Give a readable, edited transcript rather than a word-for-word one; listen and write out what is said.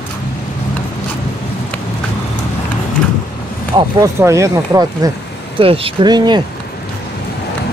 A postoje jednokratne te škrinje.